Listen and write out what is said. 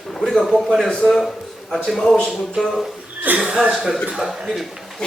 우리가 복판에서 아침 9시부터 저녁 5시까지 딱 일을.